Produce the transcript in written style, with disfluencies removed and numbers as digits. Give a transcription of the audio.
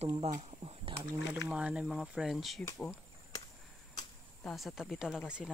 Tumba. Oh, daming malumanay mga friendship, oh. Nasa tabi talaga sila.